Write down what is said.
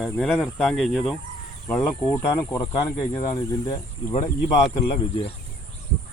നിലനിർത്താൻ കഴിഞ്ഞതും വെള്ളം കൂട്ടാനും കുറക്കാനും കഴിഞ്ഞതാണ് ഇതിന്റെ ഇവിടെ ഈ ഭാഗത്തുള്ള വിജയം.